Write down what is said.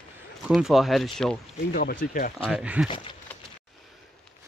Kun for at have det sjovt. Ingen dramatik her. Nej.